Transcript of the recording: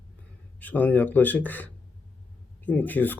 Şu an yaklaşık 1200.